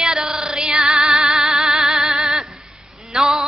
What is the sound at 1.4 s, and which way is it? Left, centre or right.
Singing, centre.